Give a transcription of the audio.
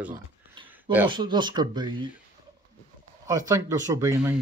Isn't it? Well, this could be, I think this will be an